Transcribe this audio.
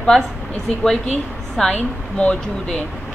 पास इस इक्वल की साइन मौजूद है।